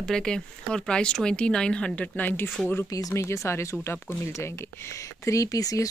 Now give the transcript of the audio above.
Fabric है और price 2994 rupees में ये सारे सूट आपको मिल जाएंगे। 3 पीस ये।